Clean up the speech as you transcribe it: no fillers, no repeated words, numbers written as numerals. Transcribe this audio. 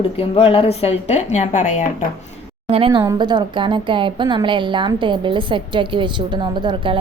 കുടിക്കുമ്പോൾ ഉള്ള റിസൾട്ട് ഞാൻ പറയാം കേട്ടോ. അങ്ങനെ നോമ്പ് തുറക്കാനൊക്കെ ആയപ്പോൾ നമ്മളെല്ലാം ടേബിളിൽ സെറ്റാക്കി വെച്ചു കേട്ടോ. നോമ്പ് തുറക്കാനുള്ള.